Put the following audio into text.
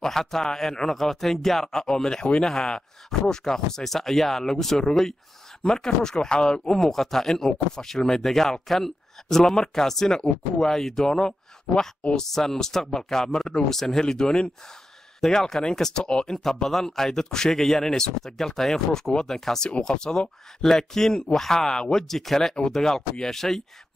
Oo xataa cunaqabatayn gaar ah oo madaxweynaha Ruushka khusaysa ayaa lagu soo rogay. Marka Ruushka waxaa u muuqataa in uu ku fashilmay dagaalkan, islamarkaasina uu ku waayi doono wax uusan mustaqbalka mar dhow uusan heli doonin dagaalkan, inkasta oo inta badan ay dadku sheegayaan inay suurtagal tahay in Ruushku waddankaasi uu qabsado, laakiin waxaa weji kale uu dagaalku yeeshay.